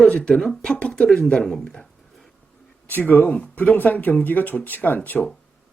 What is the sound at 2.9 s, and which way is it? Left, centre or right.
A man's voice, left.